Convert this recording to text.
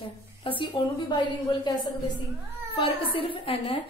اسیں اوہنوں وی بائی لنگوئل کہہ سکدے سی۔ فرق صرف اینا ہے۔